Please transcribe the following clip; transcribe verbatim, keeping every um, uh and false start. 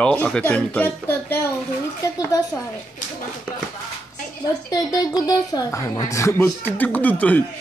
を開けてみたい。ちょっと手を拭いてください。待っててください。はい、待って、待っててください。